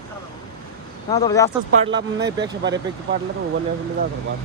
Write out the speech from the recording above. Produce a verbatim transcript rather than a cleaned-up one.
हा, थोडं जास्तच पाडला नाही पेक्षा बऱ्यापैकी पाडला तर वल्ले वल्ले जा.